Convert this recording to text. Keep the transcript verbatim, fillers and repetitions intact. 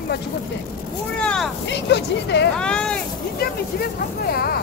죽었대. 뭐야? 인교 지대. 아이, 이재민 집에서 한 거야.